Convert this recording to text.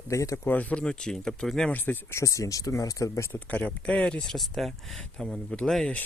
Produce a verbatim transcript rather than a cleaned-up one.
Дає таку ажурну тінь. Тобто від неї може стати щось інше. Тут росте, бачите, тут каріоптеріс росте, там вон будлея.